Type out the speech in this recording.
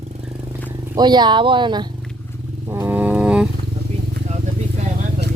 โอ้ยยาบ่นั่นนะ เอาแต่ปิ้งไก่มาตอน